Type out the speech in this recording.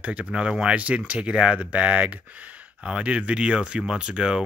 Picked up another one. I just didn't take it out of the bag. I did a video a few months ago.